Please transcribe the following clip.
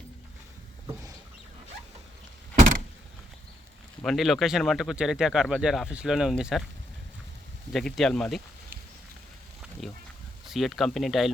బండి లొకేషన్ మటుకు చరిత్ర కార్ బజార్ ఆఫీస్లోనే ఉంది సార్, జగిత్యాల మాది. అయ్యో, సియట్ కంపెనీ టైర్లు.